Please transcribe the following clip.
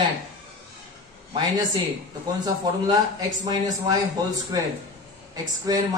Minus a, तो कौन सा formula? X minus y whole square, x square.